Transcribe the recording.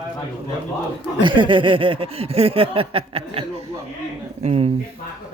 อืม